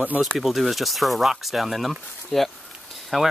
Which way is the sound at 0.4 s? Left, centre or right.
Centre.